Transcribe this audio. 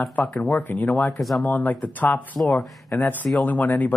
Not fucking working. You know why? Because I'm on like the top floor, and that's the only one anybody.